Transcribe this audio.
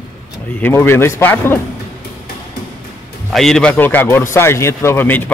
Aí removendo a espátula. Aí ele vai colocar agora o sargento novamente.